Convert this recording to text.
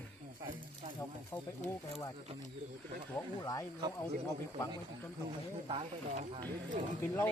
เราก็เข้าไปอู้แกว่า ตัวอู้หลายเราเอาหัวไปฝังไว้ที่ต้นกาแฟ ผมกินเหล้า